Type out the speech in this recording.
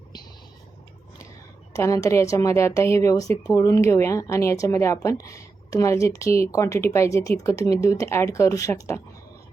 त्यानंतर याच्यामध्ये आता हे व्यवस्थित फोडून घेऊया आणि याच्यामध्ये आपण तुम्हाला जितकी क्वांटिटी पाहिजे तितकं तुम्ही दूध ॲड करू शकता.